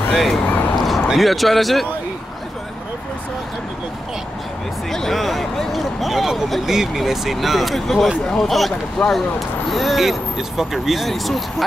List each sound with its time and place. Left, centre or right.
0.1 s speech: centre
0.5 s a sound: left
0.7 s a sound: centre
1.1 s speech: centre
4.9 s speech: centre
9.0 s speech: centre
9.7 s speech: centre